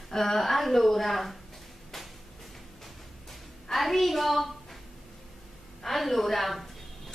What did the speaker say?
Allora, arrivo. Allora.